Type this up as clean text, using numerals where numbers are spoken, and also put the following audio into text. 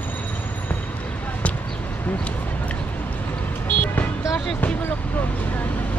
10 Triple.